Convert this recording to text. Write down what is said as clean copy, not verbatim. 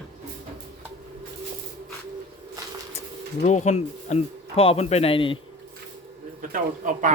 รู้คนอันพ่อเพิ่นไปไหนนี่ เขาเจ้าเอาปลา